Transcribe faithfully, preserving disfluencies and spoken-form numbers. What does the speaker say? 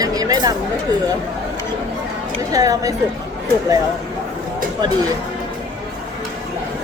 อย่างนี้ไม่ดำก็คือ ไม่ใช่ว่าไม่สุกสุกแล้ว พอดี